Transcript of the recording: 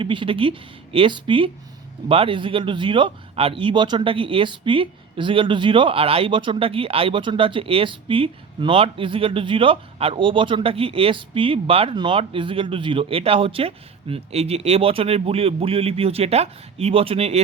লিপি সেটা কি? S P bar is equal to 0। আর ই বচনটা কি? S P is equal to 0। R I বচনটা কি? আই বচনটা হচ্ছে S P not is equal to 0। আর ও বচনটা কি? S P bar not is equal to 0। এটা হচ্ছে এই যে এ বচনের বুলীয় লিপি হচ্ছে এটা, ই বচনের।